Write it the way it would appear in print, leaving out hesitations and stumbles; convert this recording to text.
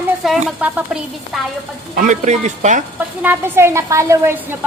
Ano sir, magpapa-previous tayo. Pag Ah, may previous pa? Pag sinabi sir na followers nyo,